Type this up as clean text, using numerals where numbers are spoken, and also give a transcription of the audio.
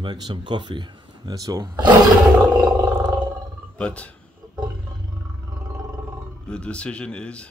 Make some coffee, that's all. But the decision is